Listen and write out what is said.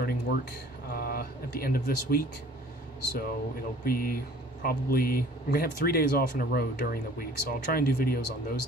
Starting work at the end of this week, so it'll be probably, I'm gonna have 3 days off in a row during the week, so I'll try and do videos on those.